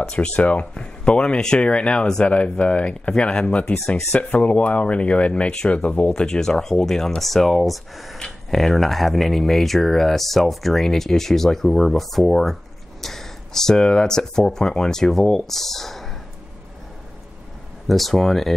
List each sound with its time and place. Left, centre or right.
0.0 s speech: centre
0.7 s speech: centre
6.0 s speech: centre
17.8 s speech: centre